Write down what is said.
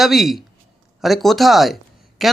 যাবি? আরে কোথায়? কেন?